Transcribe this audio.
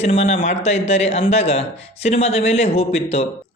ಸಿನಿಮಾನ ಮಾಡ್ತಾ ಇದ್ದಾರೆ ಅಂದಾಗ ಸಿನಿಮಾದ ಮೇಲೆ ಹೋಪ್ ಇತ್ತು.